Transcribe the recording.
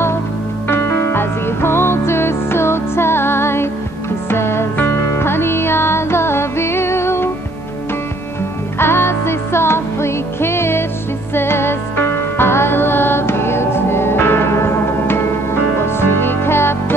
As he holds her so tight, he says, "Honey, I love you." And as they softly kiss, she says, "I love you too." Well, she kept